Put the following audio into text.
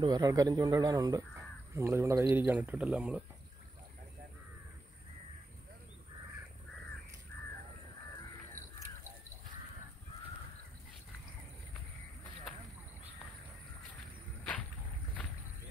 വേറെ ആൾക്കാരും ചൂണ്ടയിടാനുണ്ട്. നമ്മൾ ചൂണ്ട കയ്യിരിക്കുകയാണ്, ഇട്ടിട്ടില്ല നമ്മൾ.